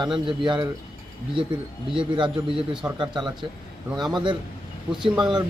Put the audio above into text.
জানেন যে বিহারের বিজেপি রাজ্য বিজেপির সরকার চালাচ্ছে এবং আমাদের পশ্চিমবাংলার।